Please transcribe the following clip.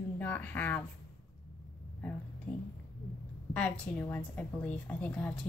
Not have, I don't think. I have two new ones, I believe. I think I have two.